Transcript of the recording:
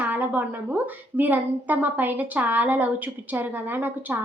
చాలా బాగున్నాము. మీరంతా మా పైన చాలా లవ్ చూపించారు కదా, నాకు చాలా.